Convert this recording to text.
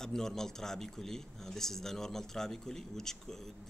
Abnormal trabeculae. This is the normal trabeculae, which.